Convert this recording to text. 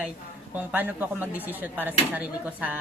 Kung paano po ako magdesisyon para sa sarili ko sa